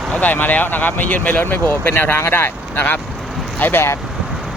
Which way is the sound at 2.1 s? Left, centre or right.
Left.